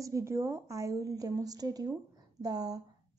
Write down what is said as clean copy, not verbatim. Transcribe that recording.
This video I will demonstrate you the